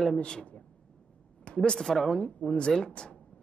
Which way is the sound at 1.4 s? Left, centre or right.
Left.